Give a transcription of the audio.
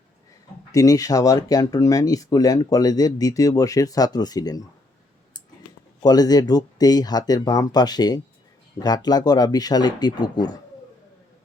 তিনি Savar cantonment school and কলেজের দ্বিতীয় বর্ষের ছাত্র ছিলেন। কলেজে ঢুকতেই হাতের বাম পাশে ঘাটলা করা বিশাল একটি পুকুর।